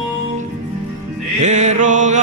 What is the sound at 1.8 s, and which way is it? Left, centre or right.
Chant, right.